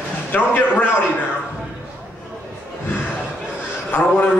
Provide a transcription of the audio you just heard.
Don't get rowdy now. I don't want